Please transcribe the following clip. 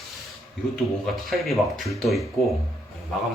이것도 뭔가 타일이 막 들떠 있고 마감.